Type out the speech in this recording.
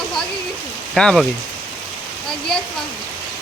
ભાગી ગઈ. કાં ભાગી? ગેસ.